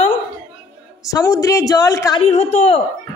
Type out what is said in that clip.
সমুদ্রে জল কালি হতো।